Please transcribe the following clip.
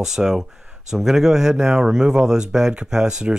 Also. So I'm going to go ahead now, remove all those bad capacitors.